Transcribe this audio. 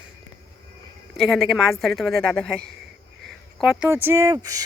এখান থেকে মাছ ধরে তোমাদের দাদা ভাই। কত যে।